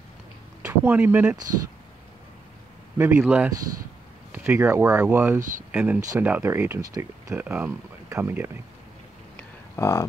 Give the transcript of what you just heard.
20 minutes, maybe less, to figure out where I was and then send out their agents to come and get me.